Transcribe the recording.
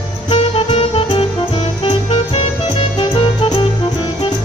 (no speech)